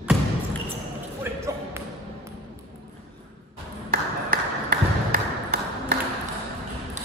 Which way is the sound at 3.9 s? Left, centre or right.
Right.